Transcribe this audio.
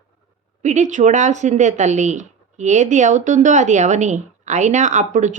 పిడి చూడాల్సిందే తల్లి. ఏది అవుతుందో అది అవని. అయినా అప్పుడు.